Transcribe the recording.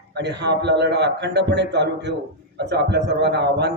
आणि हा आपला लढा अखंडपणे चालू ठेवू असं आपल्या सर्वांना आव्हान.